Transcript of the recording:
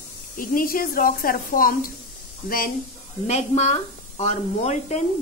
Igneous rocks are formed when magma or molten